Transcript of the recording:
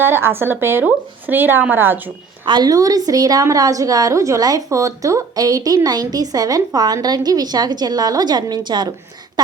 గారి అసలు పేరు శ్రీరామరాజు. అల్లూరి శ్రీరామరాజు గారు July 4, 1897 Pandrangi, Visakha జిల్లాలో జన్మించారు.